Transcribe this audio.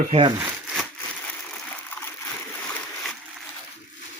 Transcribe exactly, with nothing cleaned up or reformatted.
Fan.